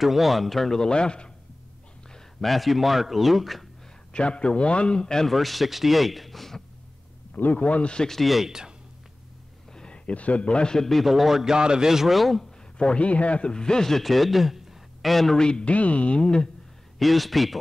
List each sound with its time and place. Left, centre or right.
0.0 s speech: centre
2.4 s a man's voice: centre
4.1 s a man's voice: left
5.3 s a man's voice: centre
7.3 s a man's voice: left
8.1 s a man's voice: centre
9.8 s a man's voice: centre
12.7 s a man's voice: left; by 15.3 s centre
15.3 s a man's voice: centre
17.0 s a man's voice: centre